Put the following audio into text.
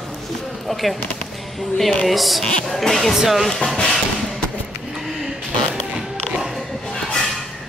Okay. Anyways, I'm making some.